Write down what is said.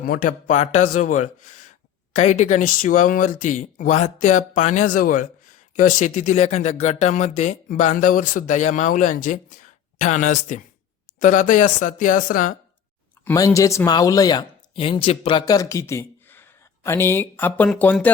मोठ्या पाटाजवळ, काही ठिकाणी शिवांवरती वाहत्या पाण्याजवळ किंवा शेतीतील एखाद्या गटामध्ये बांधावर सुद्धा या मावलांचे ठाण असते. तर आता या साती आसरा म्हणजेच मावलया यांचे प्रकार किती आणि आपण कोणत्या